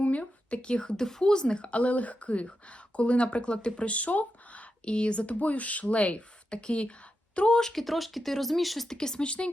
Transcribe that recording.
Таких дифузних, але легких. Коли, наприклад, ти прийшов і за тобою шлейф, такий трошки-трошки ти розумієш, щось таке смачненьке.